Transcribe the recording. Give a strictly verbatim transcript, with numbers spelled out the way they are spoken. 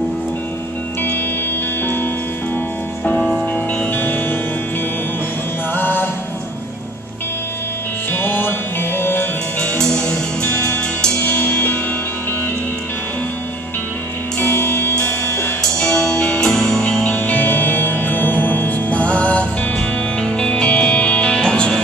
There goes my hero, ordinary. There goes my hero, watching.